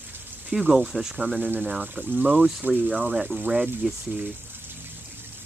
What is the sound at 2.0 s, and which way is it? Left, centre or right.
Speech, right.